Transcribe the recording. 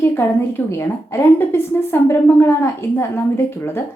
കടന്നിരിക്കുകയാണ്. രണ്ട് ബിസിനസ് സംരംഭങ്ങളാണ് ഇന്ന് നമിതയ്ക്കുള്ളത്.